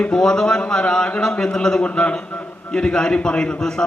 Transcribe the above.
ബോധവാന്മാരാകണം എന്നുള്ളത് കൊണ്ടാണ് ഈ ഒരു കാര്യം പറയുന്നത്.